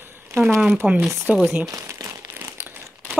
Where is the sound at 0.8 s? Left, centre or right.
Centre.